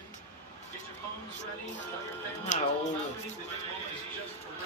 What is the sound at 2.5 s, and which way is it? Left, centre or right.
Speech, left.